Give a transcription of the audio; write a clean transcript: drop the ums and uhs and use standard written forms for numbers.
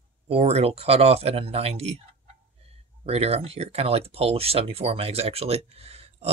Or it'll cut off at a 90 right around here, kind of like the Polish 74 mags actually.